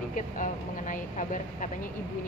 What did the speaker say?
Sedikit mengenai kabar katanya ibunya.